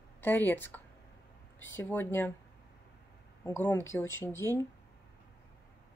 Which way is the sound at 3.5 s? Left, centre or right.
Centre.